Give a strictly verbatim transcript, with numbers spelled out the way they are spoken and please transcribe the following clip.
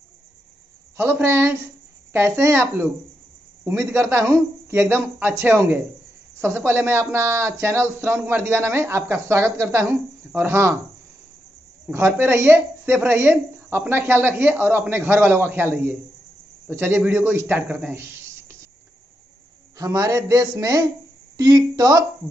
Hello friends, कैसे हैं आप लोग? उम्मीद करता हूं कि एकदम अच्छे होंगे। सबसे पहले मैं अपना चैनल श्रवण कुमार दीवाना में आपका स्वागत करता हूं। और हाँ, घर पे रहिए, सेफ रहिए, अपना ख्याल रखिए और अपने घर वालों का ख्याल रखिए। तो चलिए वीडियो को स्टार्ट करते हैं। हमारे देश में टिकटॉक।